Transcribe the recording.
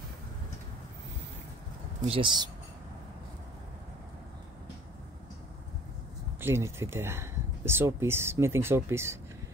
We just clean it with the sword piece, smithing sword piece.